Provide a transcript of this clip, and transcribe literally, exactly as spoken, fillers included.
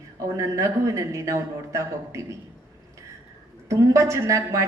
ಅವನ ನಗುವಿನಲ್ಲಿ ನಾವು ನೋಡ್ತಾ ಹೋಗ್ತೀವಿ. ತುಂಬ ಚೆನ್ನಾಗಿ ಮಾಡಿ.